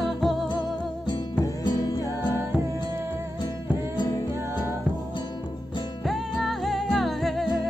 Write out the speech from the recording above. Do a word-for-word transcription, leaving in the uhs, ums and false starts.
Ho. Hey ya, hey ya, ho. Hey ya, hey ya, hey.